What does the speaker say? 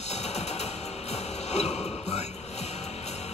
Right.